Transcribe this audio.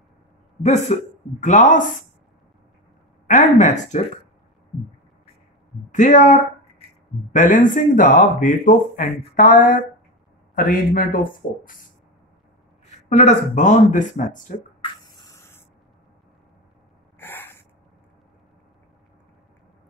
This glass and matchstick, they are balancing the weight of entire arrangement of forks. Now let us burn this matchstick.